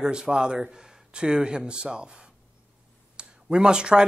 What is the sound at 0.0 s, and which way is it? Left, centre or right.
Speech, centre.